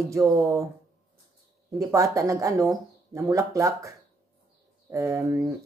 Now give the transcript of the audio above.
Medyo hindi pa ata nag-ano, namulaklak.